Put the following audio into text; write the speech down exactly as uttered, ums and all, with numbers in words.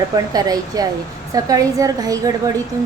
अर्पण करायची आहे. सकाळी जर घाई गडबडीतून.